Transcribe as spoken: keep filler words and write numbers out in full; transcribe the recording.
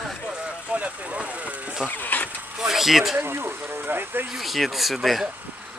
То вхід. Вхід сюди.